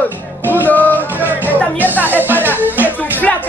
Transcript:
1. Esta mierda es para que tu flaca.